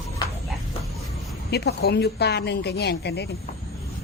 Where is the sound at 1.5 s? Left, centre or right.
Left.